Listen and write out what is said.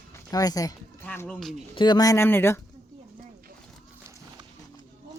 เอาไว้ใส่ ทางลงอยู่นี่ ถือมาให้นำหน่อยเด้อ